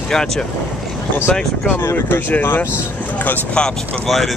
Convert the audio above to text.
Gotcha. Well, thanks for coming. We appreciate it. Because Pops provided.